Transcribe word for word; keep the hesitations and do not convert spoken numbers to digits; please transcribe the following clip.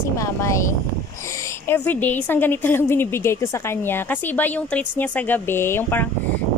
Si Mamay. Every day, isang ganito lang binibigay ko sa kanya. Kasi iba yung treats niya sa gabi. Yung parang